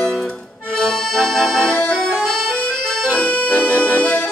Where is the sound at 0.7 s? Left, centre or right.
Centre.